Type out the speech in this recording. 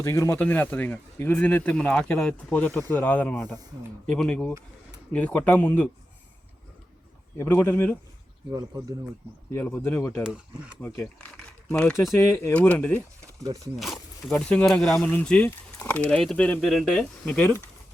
ఇగురు మొత్తం తినేస్తుంది. ఇంకా ఇగురు తినేస్తే మన ఆకు ఎలా పోదట్టు వస్తుంది, రాదనమాట. ఇప్పుడు నీకు ఇది కొట్టా ముందు ఎప్పుడు కొట్టారు మీరు? ఇవాళ పొద్దున్నే కొట్టిన. ఇవాళ పొద్దునే కొట్టారు. ఓకే, మరి వచ్చేసి ఏ ఊరండి ఇది? గట్సింగ. గడ్సింగారం గ్రామం నుంచి. ఈ రైతు పేరు ఏం పేరు అంటే మీ పేరు?